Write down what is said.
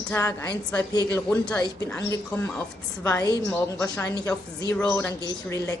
Tag ein, zwei Pegel runter. Ich bin angekommen auf 2, morgen wahrscheinlich auf 0, dann gehe ich relaxen.